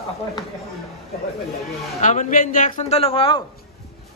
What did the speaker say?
अमन भैया इंजेक्शन तो लगवाओ।